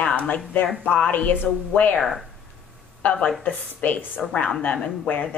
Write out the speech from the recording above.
Like their body is aware of like the space around them and where